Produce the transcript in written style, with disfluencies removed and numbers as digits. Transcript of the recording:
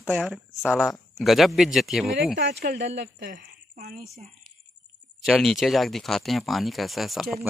तो यार साला गजब बेइज्जती है। मेरे तो आजकल डर लगता है पानी से। चल नीचे जाके दिखाते हैं पानी कैसा है, साफ।